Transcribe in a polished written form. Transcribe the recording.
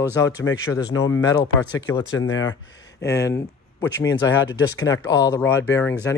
Those out to make sure there's no metal particulates in there, and which means I had to disconnect all the rod bearings.